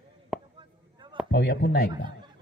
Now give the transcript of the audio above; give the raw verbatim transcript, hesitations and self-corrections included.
पाहूया पुन्हा एकदा.